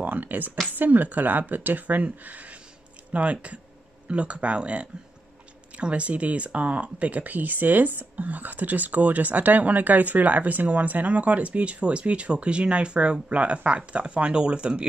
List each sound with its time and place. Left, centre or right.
0.0 s speech: right